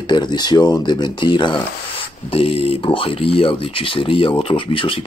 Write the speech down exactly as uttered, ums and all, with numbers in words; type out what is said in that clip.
Perdición, de mentira, de brujería o de hechicería u otros vicios y